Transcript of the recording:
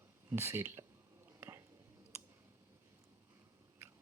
இந்த சைடில்.